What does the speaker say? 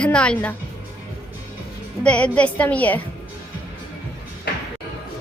Сигнальна. Десь там є.